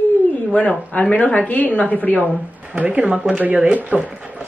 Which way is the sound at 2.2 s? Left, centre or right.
Right.